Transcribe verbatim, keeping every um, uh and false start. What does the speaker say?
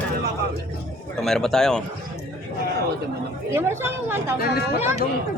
Ito, meron ba tayo? Hindi mo sa akin one thousand.